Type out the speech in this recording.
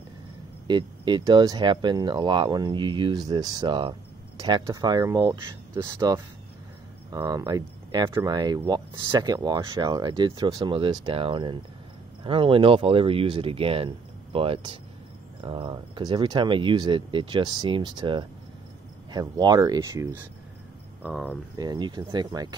It does happen a lot when you use this Tactifire mulch, this stuff. After my second washout, I did throw some of this down, and I don't really know if I'll ever use it again, but because every time I use it, it just seems to have water issues. And you can thank my